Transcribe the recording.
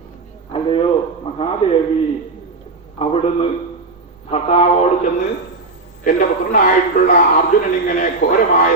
അല്ലയോ മഹാദേവി, അവിടുന്ന് ഭർത്താവോട് ചെന്ന് എന്റെ പുത്രനായിട്ടുള്ള അർജുനൻ ഇങ്ങനെ ഘോരമായ